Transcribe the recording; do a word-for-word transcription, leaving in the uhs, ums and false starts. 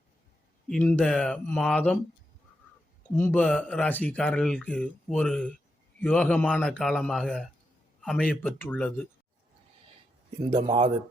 இந்த மாதம் கும்ப ராசிக்காரர்களுக்கு ஒரு யோகமான காலமாக அமையப்பெற்றுள்ளது. இந்த மாத.